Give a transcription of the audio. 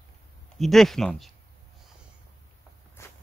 I dychnąć.